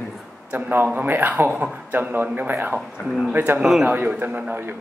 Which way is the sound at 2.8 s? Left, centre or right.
Centre.